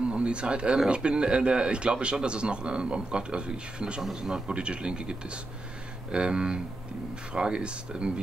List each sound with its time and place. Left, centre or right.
0.1 s a man's voice: right